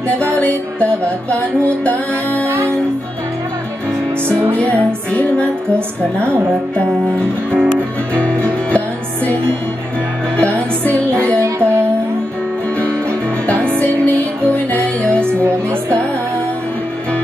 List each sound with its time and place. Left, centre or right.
0.3 s music: centre
4.6 s music: left
6.2 s music: right
7.7 s music: left
11.3 s music: right
13.5 s music: left